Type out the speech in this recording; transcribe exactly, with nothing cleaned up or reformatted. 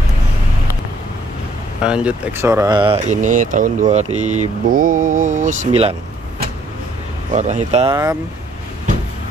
Lanjut Exora ini tahun dua ribu sembilan, warna hitam.